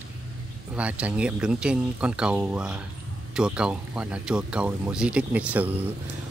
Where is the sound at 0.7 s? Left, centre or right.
Centre.